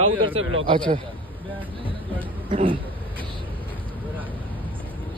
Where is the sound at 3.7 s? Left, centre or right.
Centre.